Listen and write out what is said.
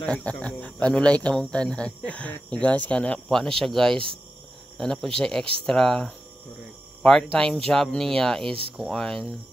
Panulay kamong tanan. Guys, kana kuha na siya, guys. Nana po siya extra part-time job niya is kuan.